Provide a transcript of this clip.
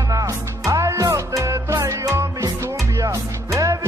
Ay, yo te traigo mi cumbia de.